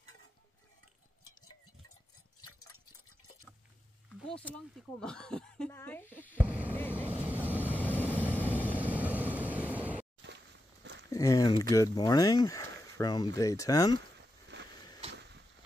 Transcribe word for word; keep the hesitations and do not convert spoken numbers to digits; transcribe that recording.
Gå så langt de kommer. Nei. And good morning from day ten.